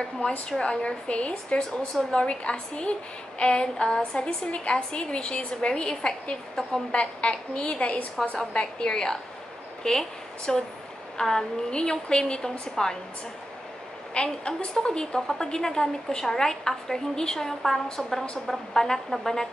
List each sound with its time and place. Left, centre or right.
0.6 s a woman's voice: left
4.5 s a woman's voice: left; by 12.9 s centre
14.1 s a woman's voice: left